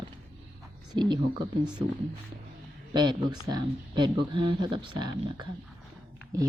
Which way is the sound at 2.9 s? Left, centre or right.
Centre.